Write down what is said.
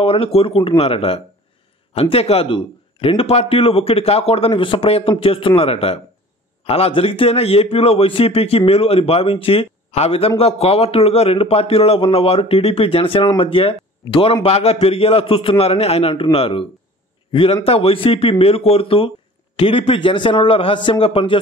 కోరుకుంటున్నారట. అంతేకాదు, రెండు పార్టీలు ఒక్కటి కాకూడదని విశ్వప్రయత్నం చేస్తున్నారట. అలా జరిగితేనే ఏపీలో వైసీపీకి మేలు అని భావించి ఆ విధంగా కోవర్టులుగా రెండు పార్టీలలో ఉన్నవారు టీడీపీ జనసేనల మధ్య దూరం బాగా పెరిగేలా చూస్తున్నారని ఆయన అంటున్నారు. వీరంతా వైసీపీ మేలు కోరుతూ టీడీపీ జనసేనలో రహస్యంగా పనిచేస్తున్నారు.